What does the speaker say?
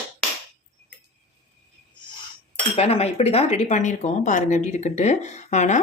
இப்போ நம்ம இப்படி தான் ரெடி பண்ணியிருக்கோம். பாருங்கள் எப்படி இருக்குன்ட்டு. ஆனால்